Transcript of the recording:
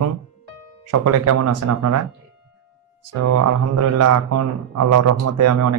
সকলে কেমন আছেন আপনারা? সো আলহামদুলিল্লাহ, এখন আল্লাহর রহমতে আমি অনেক।